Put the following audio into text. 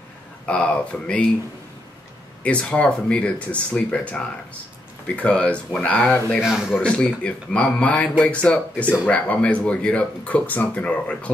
For me, it's hard for me to sleep at times because when I lay down to go to sleep, if my mind wakes up, it's a wrap. I may as well get up and cook something or clean.